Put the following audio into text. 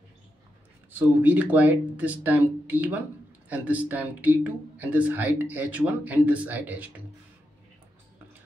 So we required this time T1 and this time T2 and this height H1 and this height H2.